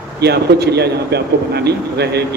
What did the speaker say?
ये आपको चिड़िया यहाँ पे आपको बनानी रहेगी।